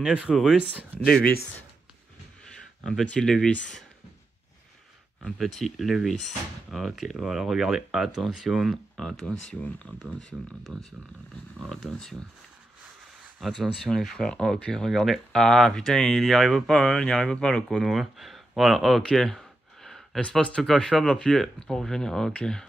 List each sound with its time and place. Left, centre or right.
0.0 s speech: centre
0.3 s speech: centre
2.8 s speech: centre
5.4 s speech: centre
8.9 s speech: centre
10.7 s speech: centre
13.4 s speech: centre
13.8 s speech: centre
17.6 s speech: centre
19.0 s a sound: centre
20.6 s speech: centre